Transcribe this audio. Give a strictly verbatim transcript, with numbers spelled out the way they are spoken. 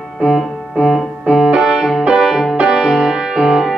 (no speech)